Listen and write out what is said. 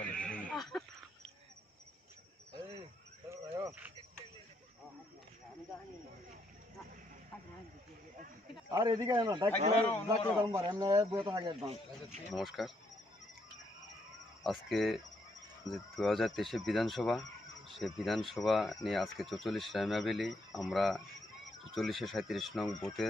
আর এদিকে না, ডাকলে দাম বাড়ে, এমনি বইতে থাকে অ্যাডভান্স। নমস্কার। আজকে যে 2023-এ বিধানসভা, সে বিধানসভা নিয়ে আজকে 44 রাইমাভ্যালি আমরা 44-এ 37 নং বুথের।